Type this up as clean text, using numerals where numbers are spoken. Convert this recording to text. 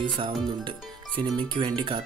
റിലീസാവുന്നുണ്ട്. സിനിമയ്ക്ക് വേണ്ടി.